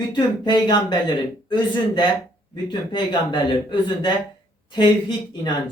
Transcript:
Bütün peygamberlerin özünde tevhid inancı.